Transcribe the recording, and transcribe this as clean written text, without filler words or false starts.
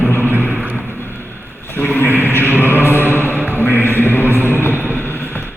Сьогодні черговий раз ми зібрались тут.